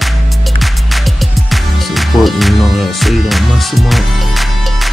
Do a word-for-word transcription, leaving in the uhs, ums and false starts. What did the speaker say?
It's important you know that so you don't mess them up.